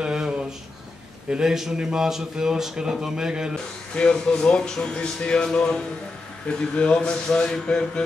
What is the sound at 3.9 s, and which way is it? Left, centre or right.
Speech, centre.